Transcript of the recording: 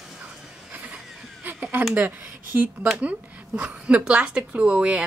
And the heat button, the plastic flew away.